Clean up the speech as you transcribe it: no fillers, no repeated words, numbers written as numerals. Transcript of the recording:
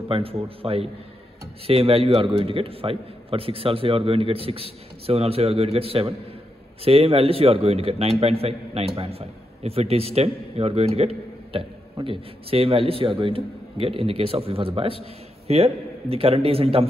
4.4, 5, same value you are going to get 5. For 6 also you are going to get 6, 7 also you are going to get 7. Same values you are going to get 9.5, 9.5. If it is 10, you are going to get 10. Okay, same values you are going to get in the case of reverse bias. Here the current is in terms